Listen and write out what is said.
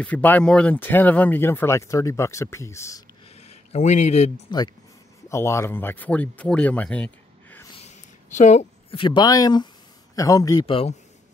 If you buy more than 10 of them, you get them for like 30 bucks a piece. And we needed like a lot of them, like 40 of them, I think. So if you buy them at Home Depot,